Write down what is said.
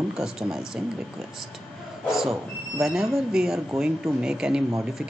Customizing request. So whenever we are going to make any modification